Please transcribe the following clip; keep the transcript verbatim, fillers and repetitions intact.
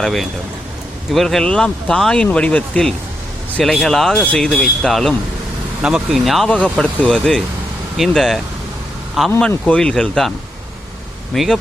வேண்டும். இவர்களெல்லாம் தாயின் வடிவத்தில் சிலைகளாக செய்து வைத்தாலும் நமக்கு ஞாபகப்படுத்துவது இந்த அம்மன் கோயில்கள்தான். மிக.